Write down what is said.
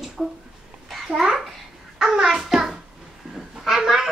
Так. А Марта?